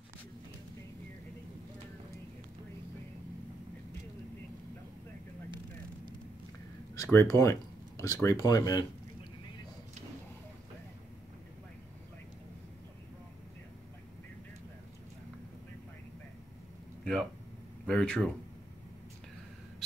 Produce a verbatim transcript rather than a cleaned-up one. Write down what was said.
Europeans came here and they were murdering and raping and pillaging. Now who's acting like a savage? It's a great point. That's a great point, man. And when the native people fought back, it's like, like oh, something's wrong with them. Like they're, they're savages now because they're fighting back. Yep. Very true.